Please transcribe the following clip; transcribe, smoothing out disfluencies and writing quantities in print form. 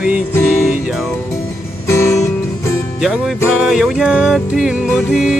自由，也會怕有一天沒天。